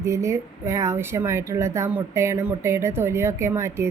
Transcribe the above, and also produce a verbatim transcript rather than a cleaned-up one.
ഇതിൽ ആവശ്യമായിട്ടുള്ളത് ആ മുട്ടയാണ്. മുട്ടയുടെ തൊലിയൊക്കെ മാറ്റി.